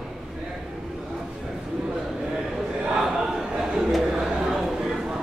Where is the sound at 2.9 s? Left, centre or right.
Centre.